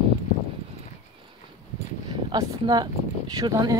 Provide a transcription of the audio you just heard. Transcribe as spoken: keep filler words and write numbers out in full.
Aslında şuradan.